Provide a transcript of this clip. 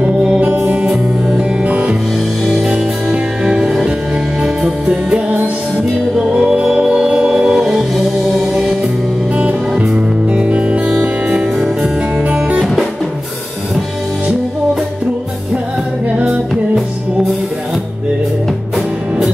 No tengas miedo. Llevo dentro una carga que es muy grande.